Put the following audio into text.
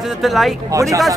Late. What do you guys